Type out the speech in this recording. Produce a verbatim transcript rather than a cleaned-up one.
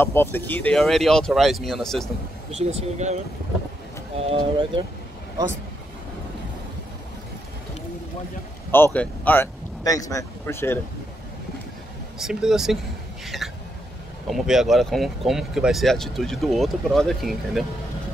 Off the key, they already authorized me on the system. You see the single guy, man? Uh, right there. Awesome. Okay, alright. Thanks, man. Appreciate it. Simples assim. Vamos ver agora como, como que vai ser a atitude do outro brother aqui, entendeu?